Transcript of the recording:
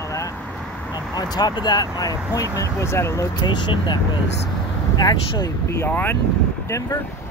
All that. On top of that, my appointment was at a location that was actually beyond Denver.